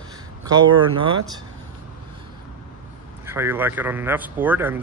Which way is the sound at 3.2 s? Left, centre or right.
Centre.